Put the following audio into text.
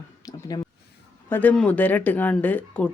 അപ്പം അത് മുതിരട്ടുകാണ്ട്.